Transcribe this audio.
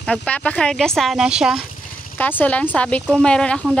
Magpapakarga sana siya. Kaso lang sabi ko mayroon akong